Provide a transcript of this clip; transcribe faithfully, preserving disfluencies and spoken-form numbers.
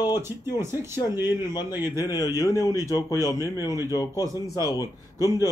쥐띠 오늘 섹시한 여인을 만나게 되네요. 연애운이 좋고요. 매매운이 좋고 성사운, 금전.